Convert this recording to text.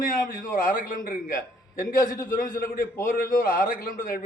Office ஒரு அரை kilometre இருக்குங்க. தென்காசி டு திருநெல்வேலி செல்லக்கூடிய போர்வேல ஒரு அரை கிலோமீட்டர்.